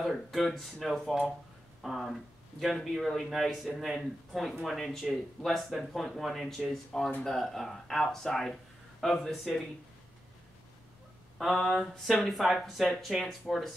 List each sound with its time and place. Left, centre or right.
0.0 s speech: centre
2.0 s speech: centre
11.3 s speech: centre